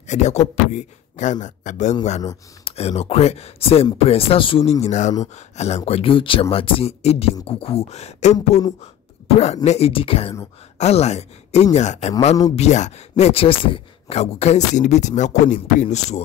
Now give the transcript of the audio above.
De akɔpere Ghana abangua no. Ɛyɛ nokorɛ sɛ mprɛnsa soɔ no nyinaa no, Alan Kwadwo Kyerematen di nkukuo. Mpo no, berɛ a na ɛdi kan no, Alan nyaa mma no bi a na ɛkyerɛ sɛ nka agokansie no bɛtumi akɔ ne mprenu soɔ.